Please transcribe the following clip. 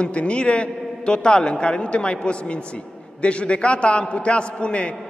Întâlnire totală în care nu te mai poți minți. De judecata am putea spune.